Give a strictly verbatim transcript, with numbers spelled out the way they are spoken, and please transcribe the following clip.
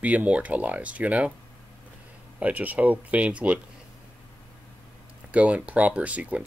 be immortalized, you know? I just hope things would go in proper sequence.